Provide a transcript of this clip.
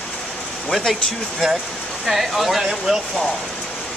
With a toothpick, or it will fall.